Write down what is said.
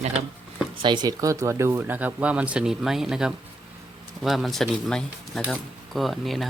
นะครับ ใส่เสร็จก็ตรวจดูนะครับ ว่ามันสนิทไหมนะครับ ว่ามันสนิทไหมนะครับ ก็นี่นะ